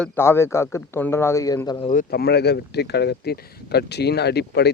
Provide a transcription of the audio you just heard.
தவெகவுக்கு தொண்டனாக இருந்தார். அதாவது தமிழக வெற்றி கழகத்தின் கட்சியின் அடிப்படை.